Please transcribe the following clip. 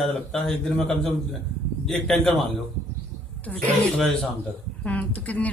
ज़्यादा लगता है एक दिन में, कम से कम एक टैंकर मान लो, तो सुबह से शाम तक। तो कितनी?